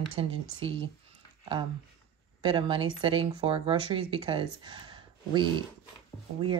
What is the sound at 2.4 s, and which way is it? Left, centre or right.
Speech, centre.